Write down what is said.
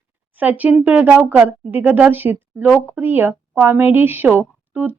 सचिन पिळगावकर दिग्दर्शित लोकप्रिय comedy show तू.